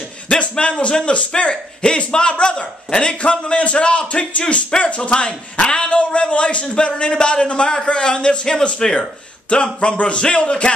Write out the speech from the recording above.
This man was in the Spirit. He's my brother. And he come to me and said, I'll teach you spiritual things. And I know Revelations better than anybody in America or in this hemisphere. From Brazil to Canada.